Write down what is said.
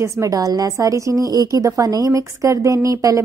इसमें डालना है। सारी चीनी एक ही दफ़ा नहीं मिक्स कर देनी, पहले।